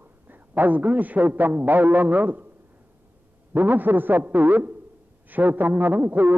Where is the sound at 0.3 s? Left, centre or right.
Right.